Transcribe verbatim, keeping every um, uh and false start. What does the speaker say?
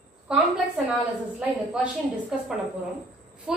Complex அனாலிசிஸ்ல இந்த question discuss பண்ண போறோம்.